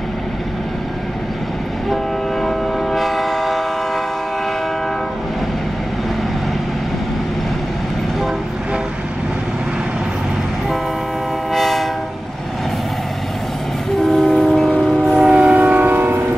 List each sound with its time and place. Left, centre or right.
2.4 s train: centre
11.5 s train: centre
14.0 s train: centre
15.5 s train: right